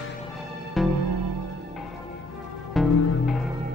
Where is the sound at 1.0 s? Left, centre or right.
Right.